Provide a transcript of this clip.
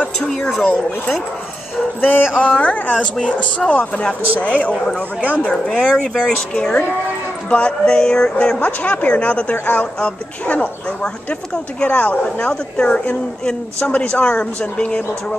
2 years old, we think. They are, as we so often have to say over and over again, they're very, very scared, but they're much happier now that they're out of the kennel. They were difficult to get out, but now that they're in somebody's arms and being able to